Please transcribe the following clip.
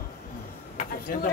800.